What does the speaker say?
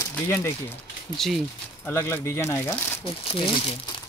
Design देखिए। जी। अलग अलग डिजाइन आएगा। ओके। देखिए।